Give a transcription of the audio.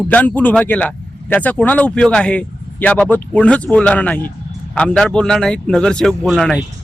उड्डाणपूल उभा केला, त्याचा कोणाला उपयोग आहे याबाबत कोणच बोलणार नाही. आमदार बोलणार नाहीत, नगरसेवक बोलणार नाहीत.